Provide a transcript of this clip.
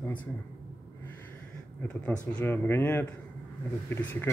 Станции. Этот нас уже обгоняет, этот пересекает.